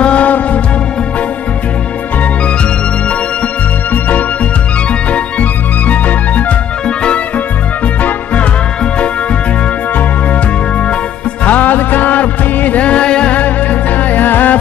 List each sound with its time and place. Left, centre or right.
0.0 s music: left
5.1 s organ: left
11.4 s music: left
13.4 s music: left